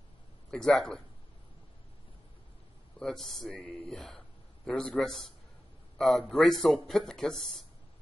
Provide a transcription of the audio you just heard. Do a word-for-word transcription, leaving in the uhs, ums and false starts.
Exactly. Let's see. There's the Grace, uh, Graecopithecus.